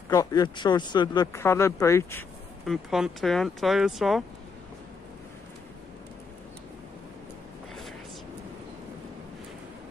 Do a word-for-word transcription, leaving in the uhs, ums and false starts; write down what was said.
Got your choice of La Cala Beach and Poniente as well.